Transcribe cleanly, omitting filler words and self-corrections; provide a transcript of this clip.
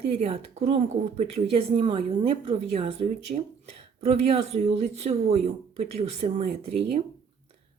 Ряд кромкову петлю я знімаю не пров'язуючи, пров'язую лицьовою петлю симетрії.